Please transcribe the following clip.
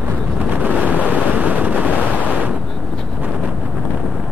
(no speech)